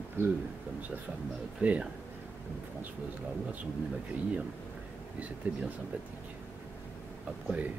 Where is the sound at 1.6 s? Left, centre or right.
Right.